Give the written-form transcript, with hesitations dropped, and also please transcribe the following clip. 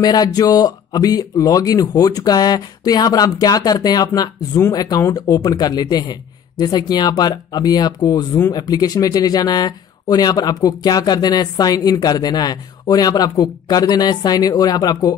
मेरा जो अभी लॉगिन हो चुका है। तो यहाँ पर आप क्या करते हैं, अपना zoom account open कर लेते हैं। जैसा कि यहाँ पर अभी आपको जूम एप्लीकेशन में चले जाना है और यहाँ पर आपको क्या कर देना है, साइन इन कर देना है और यहाँ पर आपको कर देना है साइन इन और यहाँ पर आपको।